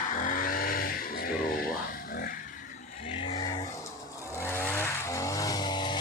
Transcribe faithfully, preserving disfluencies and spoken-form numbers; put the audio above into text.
Здорова.